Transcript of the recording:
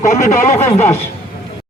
Comrade Alokesh Das.